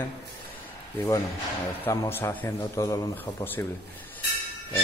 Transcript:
Y bueno, estamos haciendo todo lo mejor posible.